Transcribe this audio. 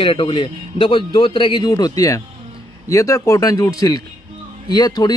रेटों के लिए। देखो दो तरह की जूट होती है, ये तो है cotton jute silk, ये थोड़ी।